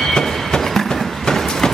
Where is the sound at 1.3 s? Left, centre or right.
Centre.